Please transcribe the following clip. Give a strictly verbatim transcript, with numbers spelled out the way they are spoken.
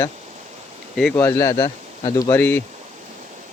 एक वाजला आता. दुपारी.